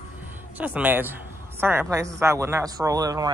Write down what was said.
Just imagine. Certain places I would not stroll it around.